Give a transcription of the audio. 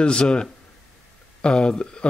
Is a